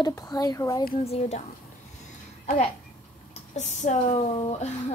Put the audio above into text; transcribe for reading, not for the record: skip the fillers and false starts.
To play Horizon Zero Dawn. Okay, so.